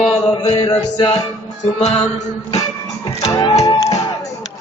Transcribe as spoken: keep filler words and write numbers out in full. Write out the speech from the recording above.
Навколо вирався туман.